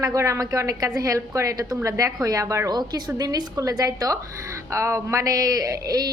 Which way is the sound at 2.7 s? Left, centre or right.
Right.